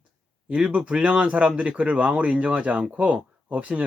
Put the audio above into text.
일부 불량한 사람들이 그를 왕으로 인정하지 않고.